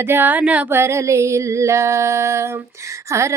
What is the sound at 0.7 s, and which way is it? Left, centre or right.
Music, right.